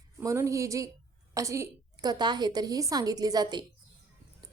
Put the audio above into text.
म्हणून ही जी अशी कथा आहे तर ही सांगितली जाते.